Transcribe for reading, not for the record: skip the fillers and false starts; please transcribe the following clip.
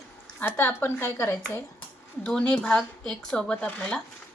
आता आपण काय करायचं आहे, दोन्ही भाग एक सोबत आपल्याला.